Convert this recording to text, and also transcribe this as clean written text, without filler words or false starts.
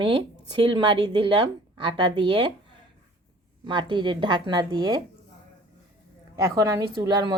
আমি ছিল মারি দিলাম আটা দিয়ে, মাটির ঢাকনা দিয়ে। এখন আমি চুলার।